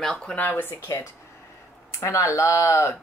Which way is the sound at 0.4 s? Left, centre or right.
Left.